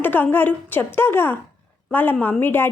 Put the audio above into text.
కంగారు? చెప్తాగా. వాళ్ళ mummy daddy.